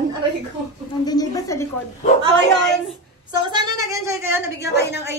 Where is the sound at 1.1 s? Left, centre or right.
Centre.